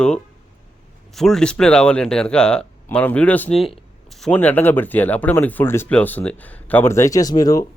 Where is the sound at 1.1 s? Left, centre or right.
Centre.